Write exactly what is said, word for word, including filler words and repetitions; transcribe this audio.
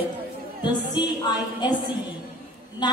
The C I S C E.